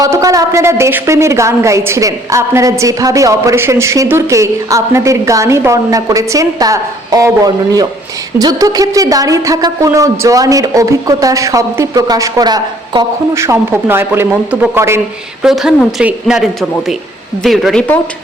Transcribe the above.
গতকাল আপনারা দেশপ্রেমের গান গাইছিলেন। আপনারা যেভাবে অপারেশন সিঁদুরকে আপনাদের গানে বর্ণনা করেছেন তা অবর্ণনীয়। যুদ্ধক্ষেত্রে দাঁড়িয়ে থাকা কোনো জওয়ানের অভিজ্ঞতা শব্দে প্রকাশ করা কখনো সম্ভব নয় বলে মন্তব্য করেন প্রধানমন্ত্রী নরেন্দ্র মোদী। Bureau report,